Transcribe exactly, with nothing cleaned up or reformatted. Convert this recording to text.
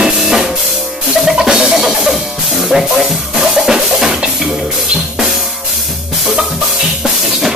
Particular. It's